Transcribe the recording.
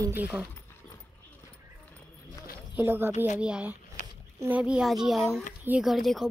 देखो ये लोग अभी अभी आए, मैं भी आज ही आया हूँ। ये घर देखो।